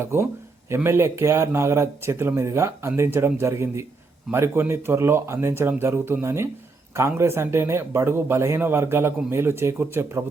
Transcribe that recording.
MLA KR Nagaraj చేతుల మీదుగా అందించడం జరిగింది. మరికొన్ని త్వరలో అందించడం జరుగుతుందని, కాంగ్రెస్ అంటేనే బడుగు బలహీన వర్గాలకు మేలు చేకూర్చే ప్రభుత్వం.